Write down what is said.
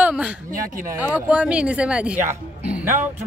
Mnyaki na hela. Hawakuamini semaji. Yeah. Now.